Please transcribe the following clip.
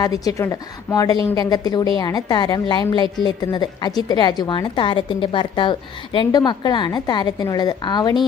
സാധിച്ചിട്ടുണ്ട്. മോഡലിംഗ് രംഗത്തിലൂടെയാണ് താരം ലൈംലൈറ്റിലെത്തുന്നത്. അജിത് രാജുവാണ് താരത്തിന്റെ ഭർത്താവ്. 2 മക്കളാണ് താരത്തിനുള്ളത്. ആവണി.